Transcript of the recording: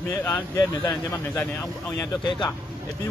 An dɛ mɛza nɛ, ma mɛza nɛ, anw yan dɔ kɛ kan. Et puis.